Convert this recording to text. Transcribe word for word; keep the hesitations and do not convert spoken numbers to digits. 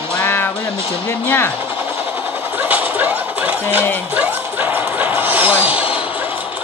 Wow, bây giờ mình chuyển game nhá. Ok. Ui.